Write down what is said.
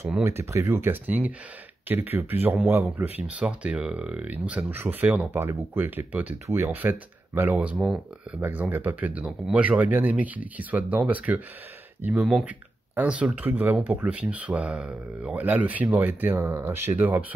Son nom était prévu au casting plusieurs mois avant que le film sorte, et nous, ça nous chauffait, on en parlait beaucoup avec les potes et tout, et en fait, malheureusement, Max Zhang a pas pu être dedans. Moi, j'aurais bien aimé qu'il soit dedans parce que il me manque un seul truc vraiment pour que le film soit... Là, le film aurait été un chef-d'œuvre absolu.